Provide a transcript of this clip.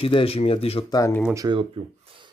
Decimi a 18 anni, non ci vedo più.